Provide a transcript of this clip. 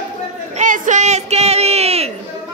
Eso es, Kevin.